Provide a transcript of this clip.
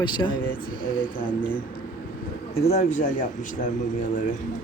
Paşa. Evet, evet anne. Ne kadar güzel yapmışlar mumyaları.